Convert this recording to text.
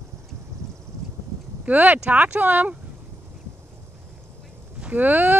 Good. Talk to him. Good.